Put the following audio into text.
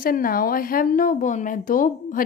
And now I have no bone. मैं दो।